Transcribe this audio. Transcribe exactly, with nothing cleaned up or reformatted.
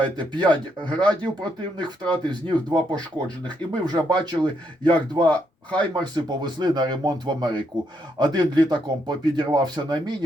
п'ять градів противник втратив, з них два пошкоджених. І ми вже бачили, як два хаймарси повезли на ремонт в Америку. Один літаком підірвався на міні.